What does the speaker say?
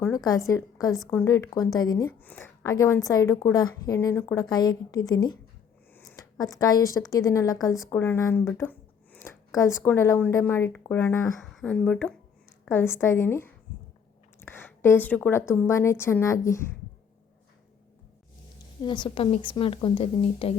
ಕಲಿಸ್ಕೊಂಡು ಇಟ್ಕೊತಾ ಇದ್ದೀನಿ. ಹಾಗೆ ಒಂದು ಸೈಡು ಕೂಡ ಎಣ್ಣೆನೂ ಕೂಡ ಕಾಯೋಕೆ ಇಟ್ಟಿದ್ದೀನಿ. ಅದು ಕಾಯಿ ಅಷ್ಟೊತ್ತಿಗೆ ಇದನ್ನೆಲ್ಲ ಕಲಿಸ್ಕೊಳ್ಳೋಣ ಅಂದ್ಬಿಟ್ಟು, ಕಲಿಸ್ಕೊಂಡೆಲ್ಲ ಉಂಡೆ ಮಾಡಿ ಇಟ್ಕೊಳ್ಳೋಣ ಅಂದ್ಬಿಟ್ಟು ಕಲಿಸ್ತಾಯಿದ್ದೀನಿ. ಟೇಸ್ಟು ಕೂಡ ತುಂಬಾ ಚೆನ್ನಾಗಿ. ಇನ್ನು ಸ್ವಲ್ಪ ಮಿಕ್ಸ್ ಮಾಡ್ಕೊತಾಯಿದ್ದೀನಿ ನೀಟಾಗಿ.